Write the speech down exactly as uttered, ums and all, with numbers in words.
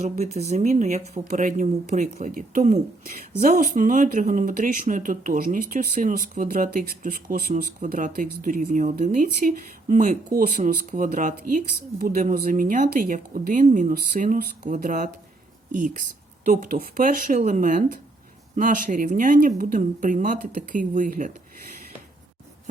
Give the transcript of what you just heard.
Зробити заміну, як в попередньому прикладі. Тому за основною тригонометричною тотожністю синус квадрат х плюс косинус квадрат х дорівнює одиниці, ми косинус квадрат х будемо заміняти як один мінус синус квадрат х. Тобто в перший елемент наше рівняння будемо приймати такий вигляд.